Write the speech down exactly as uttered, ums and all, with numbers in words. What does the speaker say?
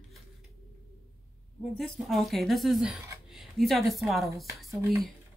Well, this one, okay, this is, these are the swaddles. So we